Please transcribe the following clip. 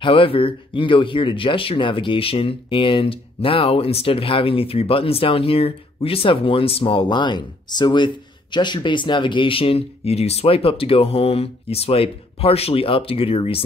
However, you can go here to gesture navigation, and now instead of having the three buttons down here, we just have one small line. So with gesture-based navigation, you do swipe up to go home, you swipe partially up to go to your recent